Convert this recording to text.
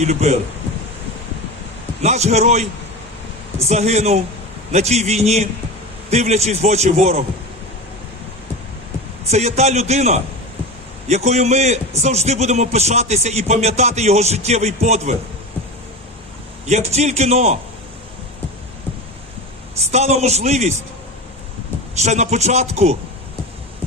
Любили. Наш герой загинув на тій війні, дивлячись в очі ворогу. Це є та людина, якою ми завжди будемо пишатися і пам'ятати його життєвий подвиг. Як тільки но стала можливість ще на початку.